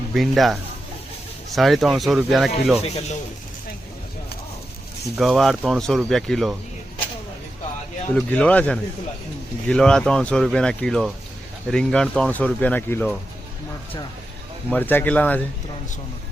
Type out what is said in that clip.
ભીંડા 350 રૂપિયાના કિલો. ગવાર 300 રૂપિયા કિલો. પેલું ગિલોડા છે ને, ગિલોડા 300 રૂપિયાના કિલો. રીંગણ 300 રૂપિયાના કિલો. મરચા. મરચા કેટલાના છે? 300.